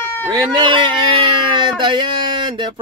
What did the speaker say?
Rene and Diane, they're